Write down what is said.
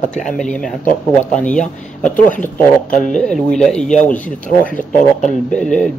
العملية من الطرق الوطنية تروح للطرق الولائية وتزيد تروح للطرق.